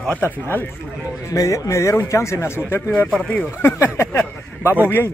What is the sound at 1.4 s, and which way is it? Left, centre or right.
Speech, left.